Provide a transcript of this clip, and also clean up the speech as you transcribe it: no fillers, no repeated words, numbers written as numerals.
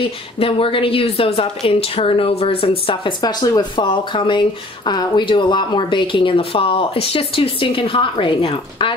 Then we're going to use those up in turnovers and stuff, especially with fall coming. We do a lot more baking in the fall. It's just too stinking hot right now.